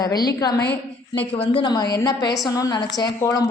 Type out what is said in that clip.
வெள்ளிக்கிழமை இன்னைக்கு வந்து நம்ம என்ன பேசணும்னு நினச்சேன், கோலம்.